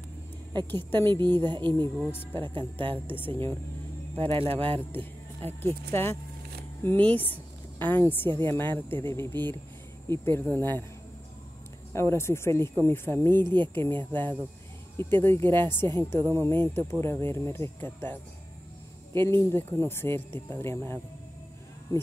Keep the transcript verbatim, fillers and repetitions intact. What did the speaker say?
Aquí está mi vida y mi voz para cantarte, Señor, para alabarte. Aquí está mis ansias de amarte, de vivir y perdonar. Ahora soy feliz con mi familia que me has dado y te doy gracias en todo momento por haberme rescatado. Qué lindo es conocerte, Padre amado.